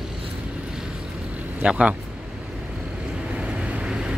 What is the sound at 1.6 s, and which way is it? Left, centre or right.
Speech, right.